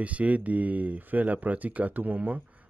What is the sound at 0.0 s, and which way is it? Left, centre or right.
Speech, right.